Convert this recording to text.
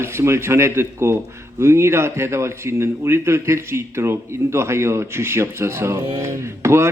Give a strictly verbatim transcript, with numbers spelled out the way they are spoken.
말씀을 전해 듣고 응이라 대답할 수 있는 우리들 될 수 있도록 인도하여 주시옵소서. 부활.